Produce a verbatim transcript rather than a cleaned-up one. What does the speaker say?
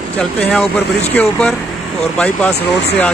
चलते हैं ऊपर ब्रिज के ऊपर और बाईपास रोड से आगे।